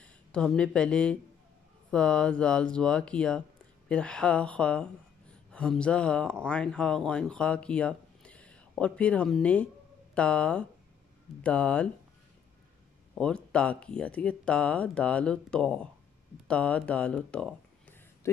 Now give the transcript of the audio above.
तो हमने पहले फ़ा ज़ाल ज़वा किया, फिर हा खा हमज़ा हा आइन हा गाइन खा किया, और फिर हमने ता दाल और ता किया, ठीक है, ता दाल तो, ता दाल तो। तो।